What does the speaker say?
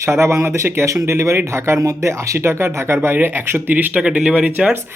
সারা বাংলাদেশে cash on delivery, ঢাকার মধ্যে 80 টাকা, ঢাকার বাইরে 130 টাকা ডেলিভারি চার্জ।